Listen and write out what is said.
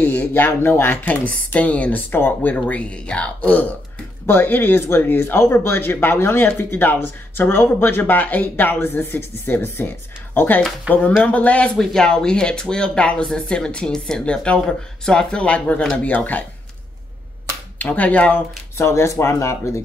Y'all know I can't stand to start with a red, y'all. Ugh. But it is what it is. Over budget by, we only have $50, so we're over budget by $8.67. Okay, but remember last week, y'all, we had $12.17 left over, so I feel like we're going to be okay. Okay, y'all, so that's why I'm not really